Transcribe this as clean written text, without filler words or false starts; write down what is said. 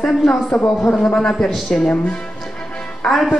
Następna osoba uhonorowana pierścieniem. Albert.